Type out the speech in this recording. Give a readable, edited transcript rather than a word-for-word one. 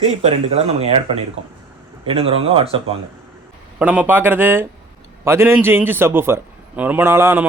இப்போ ரெண்டு கலர் நம்ம ஆட் பண்ணியிருக்கோம். வேணுங்கிறவங்க வாட்ஸ்அப் வாங்க. இப்போ நம்ம பார்க்குறது 15 இன்ச்சு சப்வூஃபர். ரொம்ப நாளாக நம்ம.